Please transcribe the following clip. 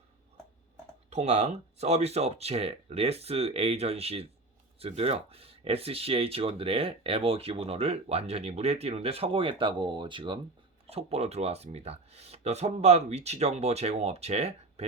통항 서비스 업체 레스 에이전시스도요. SCA 직원들의 에버 기븐호를 완전히 물에 띄우는데 성공했다고 지금 속보로 들어왔습니다. 또 선박 위치 정보 제공업체.